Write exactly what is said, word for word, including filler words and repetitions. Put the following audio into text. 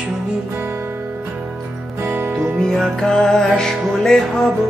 নীল, তুমি আকাশ হলে হব।